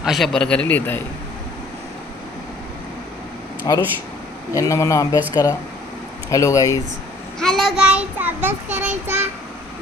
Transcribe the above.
अशा प्रकारे लिहित आहे. आरुष, यांना म्हणा अभ्यास करा. Hello guys. Hello guys, अभ्यास करायचा.